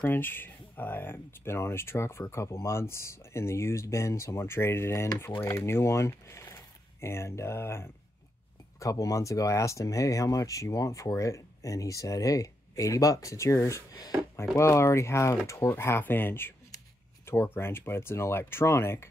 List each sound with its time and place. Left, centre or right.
0.0 s speech: left